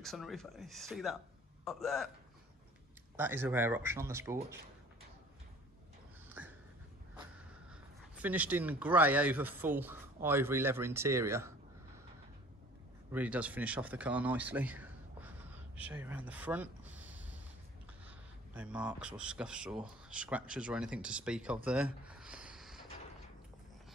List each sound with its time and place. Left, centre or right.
0.0 s a man's voice: centre
3.2 s speech: centre
6.2 s a sound: centre
7.2 s speech: centre
13.1 s speech: centre
21.6 s a sound: centre